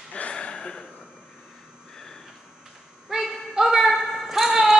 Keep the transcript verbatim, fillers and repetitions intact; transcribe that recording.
Break over. Tunnel.